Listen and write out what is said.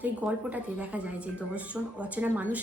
তো এই গল্পটাতে দেখা যায় যে 10 জন অচেনা মানুষ।